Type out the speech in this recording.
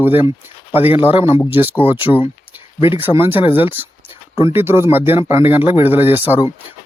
ఉదయం 10 గంటల వరకు మనం బుక్ చేసుకోవచ్చు. వీటికి సంబంధించిన రిజల్ట్స్ 20th రోజు మధ్యాహ్నం 12 గంటలకు విడుదల చేస్తారు.